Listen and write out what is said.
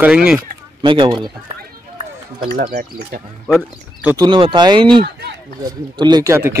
करेंगे। मैं क्या बोल रहा था, बल्ला बैट लेके आए। और तो तूने बताया ही नहीं, तो लेके आते।